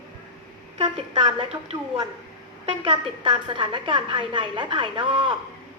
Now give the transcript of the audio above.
การติดตามและทบทวน เป็นการติดตามสถานการณ์ภายในและภายนอก